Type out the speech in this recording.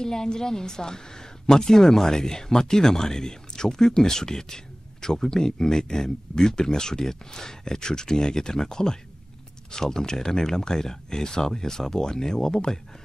İlgilendiren insan. Maddi ve manevi. Maddi ve manevi. Çok büyük mesuliyet. Çok büyük bir mesuliyet. Çocuk dünyaya getirmek kolay. Saldım çayıra, Mevlam kayıra. Hesabı o anneye, o babaya.